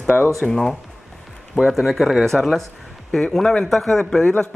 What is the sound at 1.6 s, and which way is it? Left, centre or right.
Speech, centre.